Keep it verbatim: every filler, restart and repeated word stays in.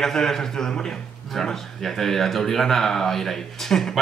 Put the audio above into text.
Que hacer el ejercicio de memoria. Claro, ya te, ya te obligan a ir ahí.